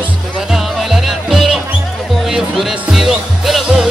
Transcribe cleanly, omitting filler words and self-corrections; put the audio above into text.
Me van a bailar el toro, muy enfurecido, pero muy.